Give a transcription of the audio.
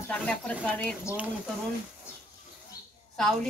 चांगल्या प्रकारे घोळून करून सावली.